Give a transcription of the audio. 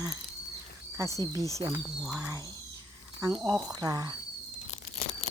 Kasi busy ang buhay. Ang okra.